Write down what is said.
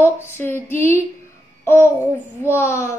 On se dit au revoir.